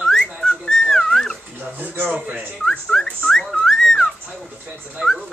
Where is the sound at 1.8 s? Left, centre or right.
Right.